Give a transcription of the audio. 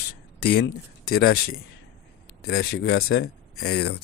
3 83, 83 কই আছে? এই যে দেখো।